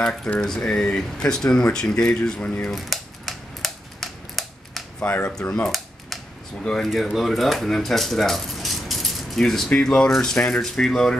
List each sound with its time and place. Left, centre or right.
0.4 s speech: centre
2.7 s typewriter: centre
5.0 s speech: left
5.5 s cap gun: centre
6.6 s speech: centre